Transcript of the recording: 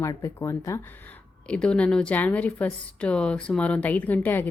ಮಾಡಬೇಕು ಅಂತ. ಇದು ನಾನು ಜಾನ್ವರಿ 1 ಸುಮಾರು ಒಂದು 5 ಗಂಟೆ ಆಗಿತ್ತು.